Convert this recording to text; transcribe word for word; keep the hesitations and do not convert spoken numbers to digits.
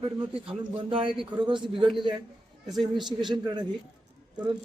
मग ती खालून बंद आहे की खरोखरच ती बिघडलेली आहे, याचं इन्व्हेस्टिगेशन करण्यात येईल, परंतु.